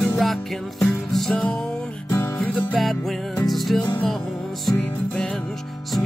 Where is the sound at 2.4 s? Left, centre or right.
Centre.